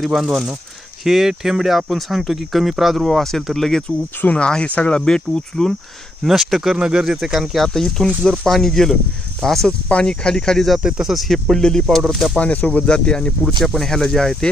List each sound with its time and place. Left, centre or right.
0.0 s speech: centre
4.4 s speech: centre
6.2 s speech: centre
6.8 s speech: centre
9.7 s speech: left
10.8 s speech: centre
11.1 s speech: centre
12.4 s speech: left
13.7 s speech: centre